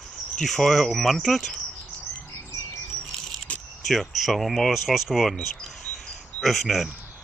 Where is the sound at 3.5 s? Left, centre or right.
Left.